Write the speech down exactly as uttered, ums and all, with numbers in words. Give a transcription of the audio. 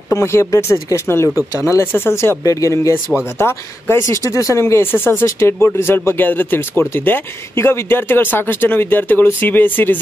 To Mahi Updates Educational YouTube channel. S S L C ಅಪ್ಡೇಟ್ಗೆ ನಿಮಗೆ ಸ್ವಾಗತ. Guys, ಇಷ್ಟು ದಿವಸ ನಿಮಗೆ S S L C state board result ಬಗ್ಗೆ ಆದರೆ ತಿಳಿಸ್ಕೊಡ್ತಿದ್ದೆ. ಈಗ ವಿದ್ಯಾರ್ಥಿಗಳು, ಸಾಕಷ್ಟು ಜನ ವಿದ್ಯಾರ್ಥಿಗಳು C B S C.